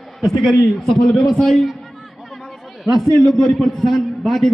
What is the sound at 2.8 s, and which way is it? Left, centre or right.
A man's voice, centre.